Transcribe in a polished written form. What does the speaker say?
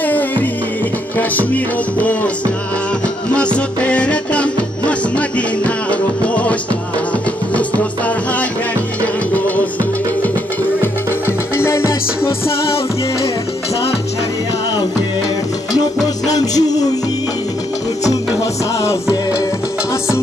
Kashmir posta maso teretam mas Madina ro posta kustos tarhagani angos Lalash ko sauge zar chariauge no posgam juni kuchum hosauge.